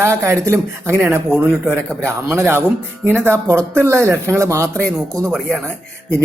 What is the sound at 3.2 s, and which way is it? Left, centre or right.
Speech, right.